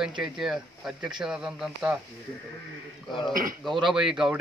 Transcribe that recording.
ಪಂಚಾಯಿತಿಯ ಅಧ್ಯಕ್ಷರಾದಂಥ ಗೌರಬಾಯಿ ಗೌಡೆ.